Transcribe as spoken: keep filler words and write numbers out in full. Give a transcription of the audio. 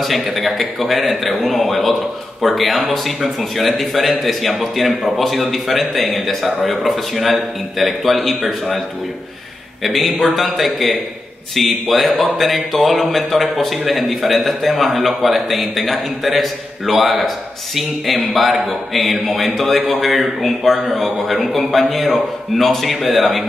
En que tengas que escoger entre uno o el otro, porque ambos sirven funciones diferentes y ambos tienen propósitos diferentes en el desarrollo profesional, intelectual y personal tuyo. Es bien importante que si puedes obtener todos los mentores posibles en diferentes temas en los cuales tengas interés, lo hagas. Sin embargo, en el momento de coger un partner o coger un compañero, no sirve de la misma